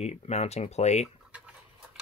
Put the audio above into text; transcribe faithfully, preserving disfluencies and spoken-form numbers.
Mounting plate.